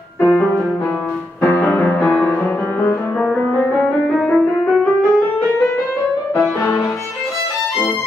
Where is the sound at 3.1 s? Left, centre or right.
Centre.